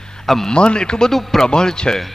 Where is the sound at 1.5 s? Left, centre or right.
Left.